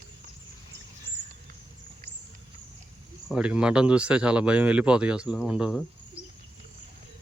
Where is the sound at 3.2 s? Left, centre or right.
Centre.